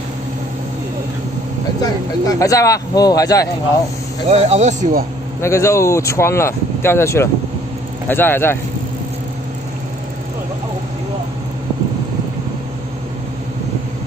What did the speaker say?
还在，还在，还在吗？哦，还在。好，哎，熬得烧啊！那个肉穿了，掉下去了，还在，还在。